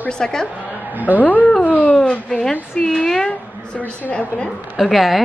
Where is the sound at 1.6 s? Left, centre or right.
Left.